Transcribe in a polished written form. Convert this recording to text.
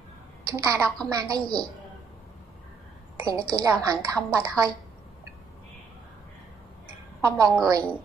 Chúng ta đâu có mang cái gì, thì nó chỉ là khoảng không mà thôi. Mong mọi người.